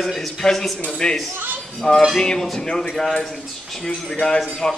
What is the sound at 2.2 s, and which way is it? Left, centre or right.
Speech, centre.